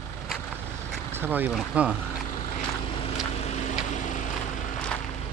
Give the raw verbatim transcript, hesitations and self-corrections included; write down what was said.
사박이 많구나.